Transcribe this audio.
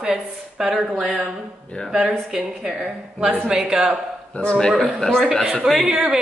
It's better glam, better skincare, less makeup. Less makeup. That's the thing. We're here,